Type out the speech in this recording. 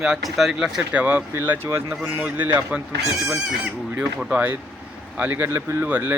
आजची तारीख लक्षात ठेवा. पिल्लाची वजनं पण मोजलेली आपण, तुमच्याची पण व्हिडिओ फोटो आहेत. अलीकडलं पिल्लू भरलं.